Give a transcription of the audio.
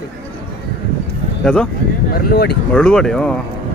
ಯಾವುದು? ಮರಳುವಾಡಿ. ಮರಳುವಾಡಿ. ಹಾಂ.